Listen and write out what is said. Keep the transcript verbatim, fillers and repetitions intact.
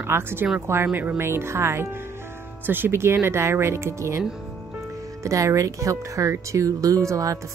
Her oxygen requirement remained high, so she began a diuretic again. The diuretic helped her to lose a lot of the